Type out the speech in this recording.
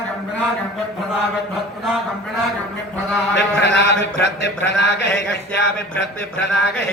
బిభ్రదా బిభ్రద్బిభ్రదా గహి గహ్యా బిభ్రద్బిభ్రదా గహి.